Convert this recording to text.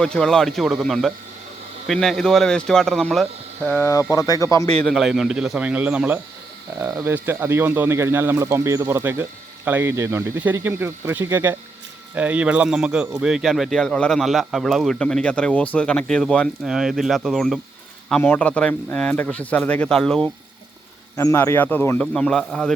വെച്ച് വെള്ളം അടിച്ചു കൊടുക്കുന്നുണ്ട്. പിന്നെ ഇതുപോലെ വേസ്റ്റ് വാട്ടർ നമ്മൾ പുറത്തേക്ക് പമ്പ് ചെയ്തും കളയുന്നുണ്ട്. ചില സമയങ്ങളിൽ നമ്മൾ വേസ്റ്റ് അധികവും തോന്നിക്കഴിഞ്ഞാൽ നമ്മൾ പമ്പ് ചെയ്ത് പുറത്തേക്ക് കളയുകയും ചെയ്യുന്നുണ്ട്. ഇത് ശരിക്കും കൃഷിക്കൊക്കെ ഈ വെള്ളം നമുക്ക് ഉപയോഗിക്കാൻ പറ്റിയാൽ വളരെ നല്ല വിളവ് കിട്ടും. എനിക്കത്രയും ഓസ് കണക്ട് ചെയ്ത് പോകാൻ ഇതില്ലാത്തതുകൊണ്ടും ആ മോട്ടർ അത്രയും എന്റെ കൃഷി സ്ഥലത്തേക്ക് തള്ളും എന്നറിയാത്തതുകൊണ്ടും നമ്മൾ അത്.